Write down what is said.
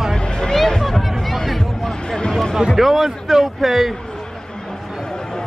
Go on, Philpy.